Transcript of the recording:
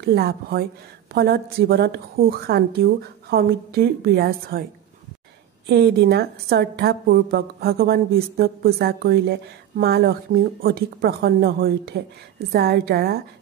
লাভ হয়। ফলত জীৱনত সুখ, শান্তিও সমৃদ্ধিৰ বিৰাজ হয়। এইদিনা শ্ৰদ্ধাপূৰ্বক ভগৱান বিষ্ণুক পূজা কৰিলে মা লক্ষ্মীও অধিক প্ৰসন্ন হৈ উঠে, যাৰ দ্বাৰা।